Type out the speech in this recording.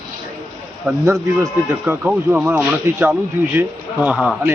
15 દિવસથી ધક્કા ખાઉં છું. હમણાંથી ચાલુ થયું છે. હા હા. અને.